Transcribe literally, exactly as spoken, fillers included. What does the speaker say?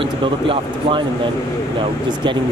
To build up the offensive line and then, you know, just getting